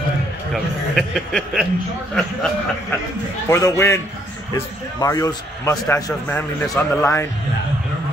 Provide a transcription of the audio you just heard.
For the win is Mario's mustache of manliness on the line.